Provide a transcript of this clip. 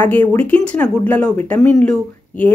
అలాగే ఉడికించిన గుడ్లలో విటమిన్లు ఏ,